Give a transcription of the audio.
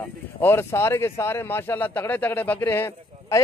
और सारे के सारे माशाल्लाह तगड़े तगड़े बकरे हैं।